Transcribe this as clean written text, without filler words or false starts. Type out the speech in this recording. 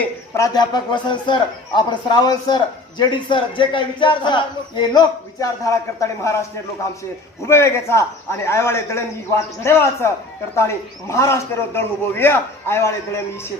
प्राध्यापक वसंत सर, आपण Shravan sir, JD sir, जे काही विचारधारा, ये लोक विचारधारा करतानी महाराष्ट्र लोक हमसे उभे वेगे छा आणि आयवाळे दळेम ई वात घडेवाळ छ करतानी महाराष्ट्रेरो दळ उभो विय, आयवाळे दळेम ई से